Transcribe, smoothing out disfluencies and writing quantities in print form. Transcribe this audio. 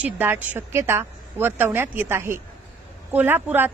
दाट शक्यता वर्तवण्यात येत आहे. कोल्हापुरात.